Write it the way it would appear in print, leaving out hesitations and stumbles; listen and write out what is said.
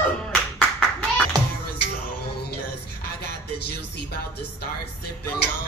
Arizona's. I got the juicy, about to start sipping on.